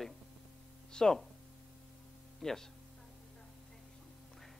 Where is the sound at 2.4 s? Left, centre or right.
Centre.